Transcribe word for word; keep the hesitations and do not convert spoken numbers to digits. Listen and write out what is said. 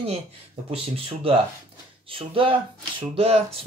Допустим, сюда, сюда, сюда.